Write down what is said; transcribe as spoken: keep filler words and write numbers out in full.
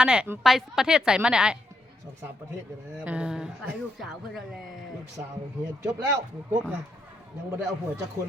เนี่ยไปประเทศใส่มาเนี่ยไอ้ สองสามประเทศอยู่นะ เออ ไปลูกสาวเพื่อนแหละ ลูกสาวเฮียนจบแล้วผู้กกนะยังบ่ได้เอาผัวจักคน